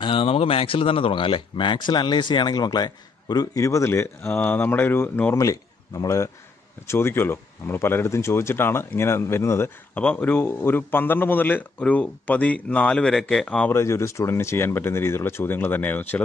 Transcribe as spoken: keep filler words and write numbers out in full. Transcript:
നമുക്ക് മാത്സിൽ തന്നെ തുടങ്ങാം അല്ലേ? മാത്സിൽ അനലൈസ് ചെയ്യുകയാണെങ്കിൽ മക്കളെ, ഒരു ഇരുപതിൽ നമ്മുടെ ഒരു നോർമലി നമ്മൾ ചോദിക്കുമല്ലോ, നമ്മൾ പലയിടത്തും ചോദിച്ചിട്ടാണ് ഇങ്ങനെ വരുന്നത്. അപ്പം ഒരു ഒരു പന്ത്രണ്ട് മുതൽ ഒരു പതിനാല് വരെയൊക്കെ ആവറേജ് ഒരു സ്റ്റുഡൻറ്റിന് ചെയ്യാൻ പറ്റുന്ന രീതിയിലുള്ള ചോദ്യങ്ങൾ തന്നെയായിരുന്നു. ചില.